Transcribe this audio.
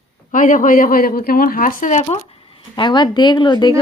ওই দেখো, ওই দেখো, ওই দেখো কেমন হাসছে দেখো, একবার দেখলো, দেখে।